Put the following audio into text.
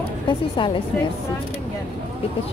Das ist alles, merci. Bitte.